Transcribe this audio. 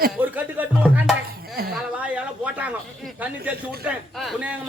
ஒரு கட்டு கட்டு உக்காந்தேன். தலை வாயெல்லாம் போட்டாங்க. தண்ணி தெளிச்சு விட்டேன். உடனே எங்க.